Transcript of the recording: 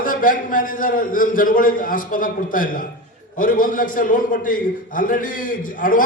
ಯಾವುದೇ bank manager ಇದನ್ನ ಜನಗಳಿಗೆ ಆಸ್ಪದ ಕೊಡ್ತಾ ಇಲ್ಲ. ಅವ್ರಿಗೆ 1 ಲಕ್ಷ ಲೋನ್ ಕೊಟ್ಟು ಆಲ್ರೆಡಿ ಅಡ್ವಾನ್ಸ್.